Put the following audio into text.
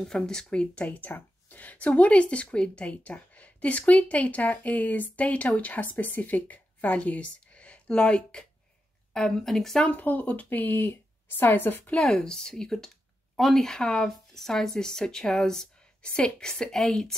From discrete data. So what is discrete data? Discrete data is data which has specific values. Like an example would be size of clothes. You could only have sizes such as 6, 8,